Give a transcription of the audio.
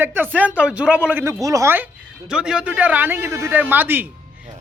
দেখতেছেন, তবে জোড়া বলে কিন্তু ভুল হয়, যদিও দুইটা রানিং কিন্তু দুইটাই মাদি।